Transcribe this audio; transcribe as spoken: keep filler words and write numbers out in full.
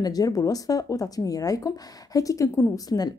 تجربوا الوصفة وتعطيوني رأيكم. هكيك نكون وصلنا.